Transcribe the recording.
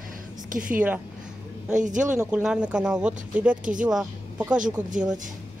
С кефира. И сделаю на кулинарный канал. Вот, ребятки, взяла. Покажу, как делать.